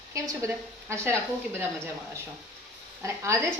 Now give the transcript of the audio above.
કેમ છો બધા? આશા રાખું કે બધા મજામાં હશો. અને આજે છે.